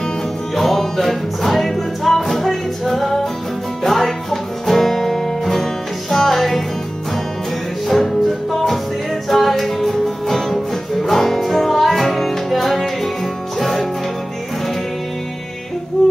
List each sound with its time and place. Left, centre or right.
0.6 s music: centre
7.9 s music: centre
16.0 s a sound: centre